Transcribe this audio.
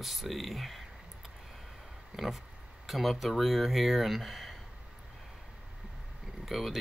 Let's see. I'm gonna come up the rear here and go with